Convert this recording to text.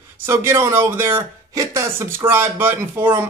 So get on over there, hit that subscribe button for them.